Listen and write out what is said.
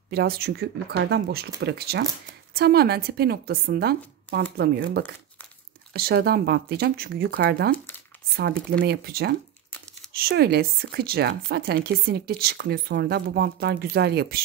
Biraz çünkü yukarıdan boşluk bırakacağım. Tamamen tepe noktasından bantlamıyorum. Bakın aşağıdan bantlayacağım çünkü yukarıdan sabitleme yapacağım. Şöyle sıkıca, zaten kesinlikle çıkmıyor sonra da bu bantlar güzel yapışıyor.